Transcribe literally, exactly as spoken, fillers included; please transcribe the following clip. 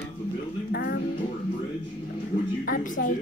Um, Or a bridge? Would you do it upside.